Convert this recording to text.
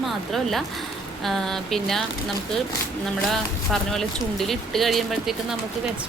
മാത്രമല്ല, പിന്നെ നമുക്ക് നമ്മുടെ പറഞ്ഞ പോലെ ചുണ്ടിലിട്ട് കഴിയുമ്പോഴത്തേക്കും നമുക്ക്.